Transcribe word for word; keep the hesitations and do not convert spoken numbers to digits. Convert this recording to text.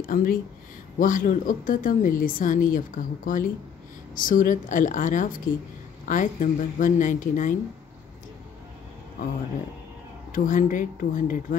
अमरी वाहलुल उक़दतम मिन लिसानी यफ़क़हू क़ौली। सूरत अल आराफ़ की आयत नंबर एक सौ निन्यानवे और दो सौ, दो सौ एक।